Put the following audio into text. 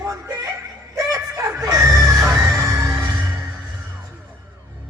बोलते तेच करते.